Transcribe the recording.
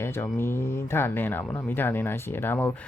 ကျွန်တော်မီးထလင်းတာပေါ့နော်မီးထလင်းတာရှိတယ်ဒါမှမဟုတ်။